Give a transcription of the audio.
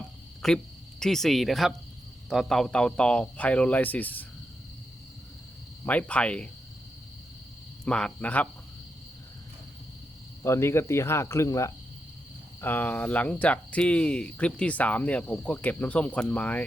คลิปที่ 4 นะครับ ต่อเต่าเต่าต่อไพโรไลซิส ไม้ไผ่ หมาดนะครับ ตอนนี้ก็ตี 5:30ละ หลังจากที่คลิปที่ 3 เนี่ยผมก็เก็บน้ำส้มควันไม้